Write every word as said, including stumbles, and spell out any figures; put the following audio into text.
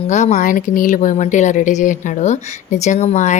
మా ఆయనకి నీళ్లు పోయమంటే ఇలా రెడీ చేసినాడు. నిజంగా మా ఆయన.